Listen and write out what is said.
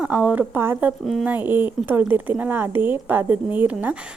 ಅವ್ರ ಪಾದನ ತೊಳೆದಿರ್ತೀನಲ್ಲ, ಅದೇ ಪಾದದ ನೀರನ್ನ.